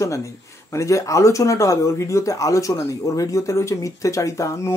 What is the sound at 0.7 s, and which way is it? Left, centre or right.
Speech, left.